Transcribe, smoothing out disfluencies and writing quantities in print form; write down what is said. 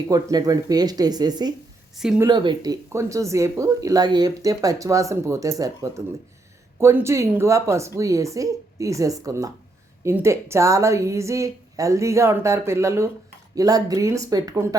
కొట్టినటువంటి పేస్ట్ వేసేసి సిమ్లో పెట్టి కొంచెం సేపు ఇలాగ వేపితే పచ్చివాసన పోతే సరిపోతుంది. కొంచెం ఇంగువ పసుపు వేసి తీసేసుకుందాం. ఇంతే, చాలా ఈజీ, హెల్తీగా ఉంటారు పిల్లలు. ఇలా గ్రీన్స్ పెట్టుకుంటా.